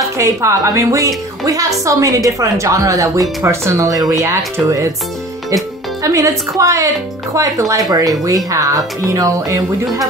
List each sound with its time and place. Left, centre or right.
0.2 s speech: right
6.0 s speech: right